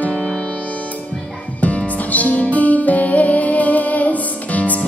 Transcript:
Stau și privesc.